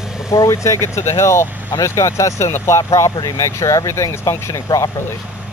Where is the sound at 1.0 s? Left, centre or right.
Left.